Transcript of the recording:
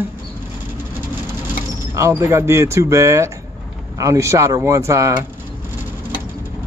I don't think I did too bad. I only shot her one time.